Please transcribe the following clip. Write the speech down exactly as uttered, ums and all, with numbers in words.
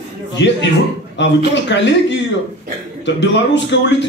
Е, и вы, а вы тоже коллеги ее? Это белорусская улиточка.